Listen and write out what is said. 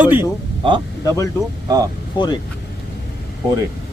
2 22 48. 48.